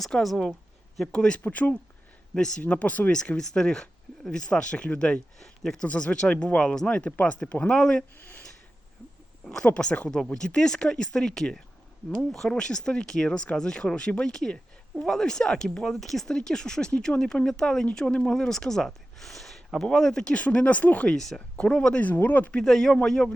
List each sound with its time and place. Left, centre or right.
0.0 s speech: centre
1.1 s speech: centre
5.8 s speech: centre
8.2 s a sound: left
9.4 s speech: centre
9.6 s speech: centre
21.1 s speech: centre
22.0 s speech: left
22.5 s speech: centre